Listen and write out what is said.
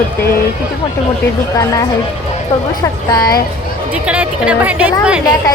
होते. किती मोठे मोठे दुकान आहेत, बघू शकताय. जिकडे तिकडे भांडेच तर चला म्हणल्या भांडे. काय.